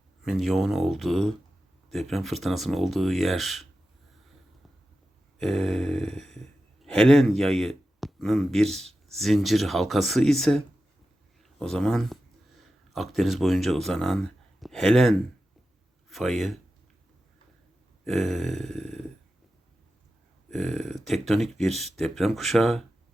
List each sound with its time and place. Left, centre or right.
0.2 s speech: centre
5.4 s a sound: centre
6.8 s speech: centre
18.0 s speech: centre
20.5 s speech: centre